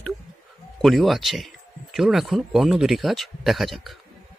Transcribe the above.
কলিও আছে। চলুন এখন অন্য দুটি গাছ দেখা যাক।